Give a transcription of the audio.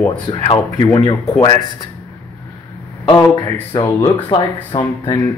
Wants to help you on your quest. Okay, so looks like something.